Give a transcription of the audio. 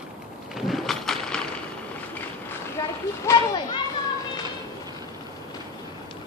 You gotta keep pedaling.